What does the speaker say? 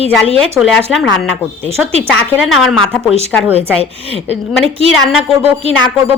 জ্বালিয়ে চলে আসলাম রান্না করতে। সত্যি চা খেলে না আমার মাথা পরিষ্কার হয়ে যায়, মানে কি রান্না করব কি না করব।